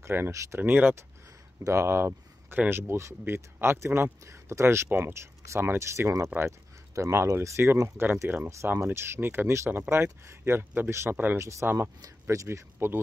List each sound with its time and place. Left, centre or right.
0.0 s speech: right
0.6 s speech: right
1.6 s speech: right
10.9 s speech: right
12.0 s speech: right
12.7 s speech: right